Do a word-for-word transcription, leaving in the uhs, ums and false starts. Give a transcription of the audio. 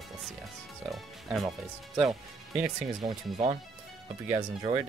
Plus C S, so, N M L phase. So, Phoenix King is going to move on. Hope you guys enjoyed.